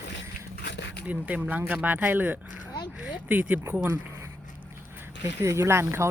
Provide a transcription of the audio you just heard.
ดินเต็มหลังกระบะไทเลอร์40 โคน ไปซื้ออยู่ร้านเขา